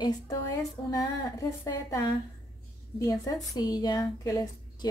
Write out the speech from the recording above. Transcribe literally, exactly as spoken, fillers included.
Esto es una receta bien sencilla que les